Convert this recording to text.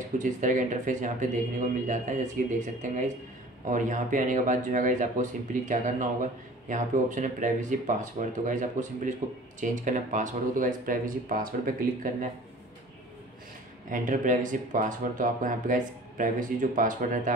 कुछ इस तरह का इंटरफेस यहाँ पे देखने को मिल जाता है, जैसे कि देख सकते हैं गाइस। और यहाँ पे आने के बाद जो है गाइस आपको सिंपली क्या करना होगा, यहाँ पे ऑप्शन है प्राइवेसी पासवर्ड। तो गाइस आपको सिंपली इसको चेंज करना है पासवर्ड को। तो guys privacy password पे क्लिक करना है, enter privacy password. तो आपको यहाँ पे गाइस प्राइवेसी जो पासवर्ड रहता है।